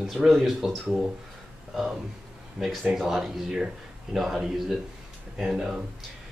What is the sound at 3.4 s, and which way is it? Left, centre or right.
Speech, centre.